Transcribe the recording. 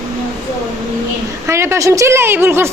আইনা পেশম চিল্লাই ভুল করছ।